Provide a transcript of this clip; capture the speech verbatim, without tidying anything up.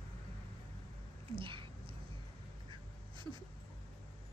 Yan.